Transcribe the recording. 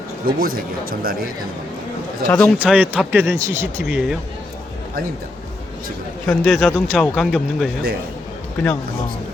로봇에게 전달이 되는 겁니다. 그래서 자동차에 탑재된 CCTV예요? 아닙니다. 지금. 현대 자동차하고 관계없는 거예요? 네. 그냥.